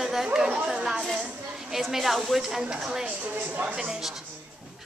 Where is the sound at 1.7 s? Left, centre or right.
Centre.